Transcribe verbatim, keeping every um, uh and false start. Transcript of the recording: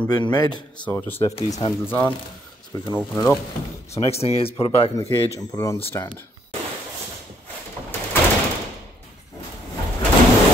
Bin made, so just left these handles on so we can open it up. So next thing is put it back in the cage and put it on the stand.